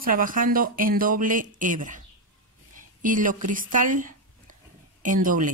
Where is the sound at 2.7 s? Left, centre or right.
Right.